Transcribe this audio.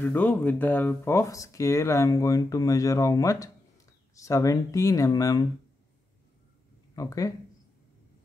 To do with the help of scale, I am going to measure how much? 17 mm. Okay.